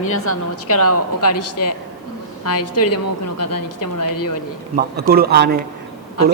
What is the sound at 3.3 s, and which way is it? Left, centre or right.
Speech, left.